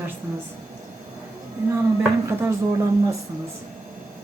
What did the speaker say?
İnanın benim kadar zorlanmazsınız.